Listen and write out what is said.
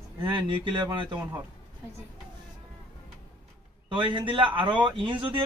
Hé, nuclear banaito mon hoór. Toi héndilla aró iín zodi